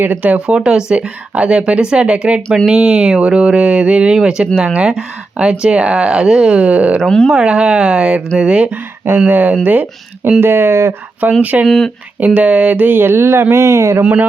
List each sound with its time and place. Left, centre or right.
0.0 s speech: right
0.5 s speech: centre
7.0 s speech: centre
7.3 s speech: centre
8.7 s speech: right
10.4 s speech: right
11.2 s speech: right
11.6 s speech: centre
12.2 s speech: right
14.0 s speech: centre